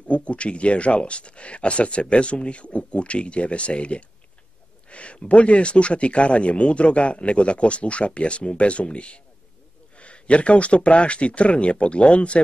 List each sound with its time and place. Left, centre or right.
0.1 s speech: left